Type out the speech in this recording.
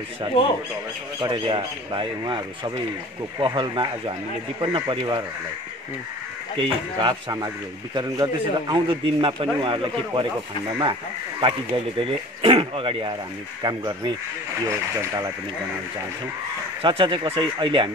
साथी कटेरिया भाइ उहाँहरू सबैको पहलमा आज हामीले विपन्न परिवारहरूलाई केही राहत सामग्रीहरू वितरण गर्दैछौँ र आउँदो दिनमा पनि उहाँहरूलाई के परेको खण्डमा पार्टी जहिले तहिले अगाडि आएर हामी काम गर्ने यो जनतालाई पनि जनाउन चाहन्छौँ। साथसाथै कसै अहिले हामी।